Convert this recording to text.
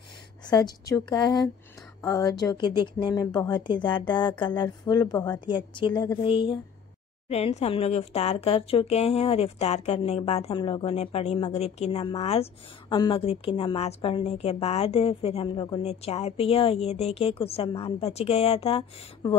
सज चुका है और जो कि दिखने में बहुत ही ज़्यादा कलरफुल, बहुत ही अच्छी लग रही है। फ्रेंड्स, हम लोग इफ़्तार कर चुके हैं और इफ़्तार करने के बाद हम लोगों ने पढ़ी मगरिब की नमाज़ और मगरिब की नमाज़ पढ़ने के बाद फिर हम लोगों ने चाय पिया। और ये देखिए कुछ सामान बच गया था, वो।